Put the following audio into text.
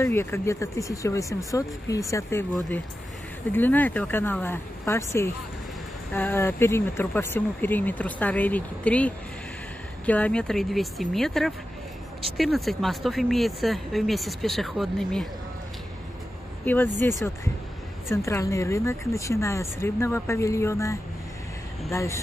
Века, где-то 1850-е годы. Длина этого канала по всей периметру, по всему периметру Старой Риги 3 километра и 200 метров. 14 мостов имеется вместе с пешеходными. И вот здесь вот центральный рынок, начиная с рыбного павильона. Дальше.